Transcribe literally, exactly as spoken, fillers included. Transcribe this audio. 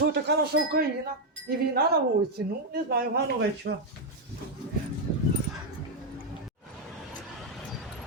Така наша Україна. І війна на вулиці. Ну, не знаю, гарного вечора.